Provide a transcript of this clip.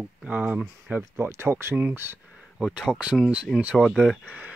have like toxins inside the